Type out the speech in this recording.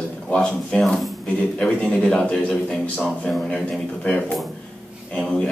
Watching film, they did everything they did out there is everything we saw on film and everything we prepared for. And when we